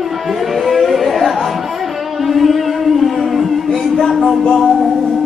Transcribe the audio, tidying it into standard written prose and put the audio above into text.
Yeah. Ain't got no bone.